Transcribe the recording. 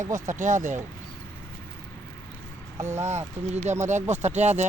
এক বস্তা টেহা দেও। আল্লাহ, তুমি যদি আমার এক বস্তা টেহা দেও।